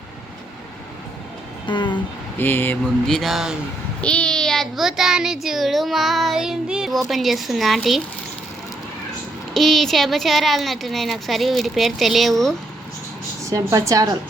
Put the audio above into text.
ఏముందిరా? ఈ అద్భుతాన్ని చూడు మారింది. ఓపెన్ చేస్తుంది ఆంటీ. ఈ చేపచారాలు నట్టున్నాయి, నాకు సరిగా వీటి పేరు తెలియవు. చెంపచారలు.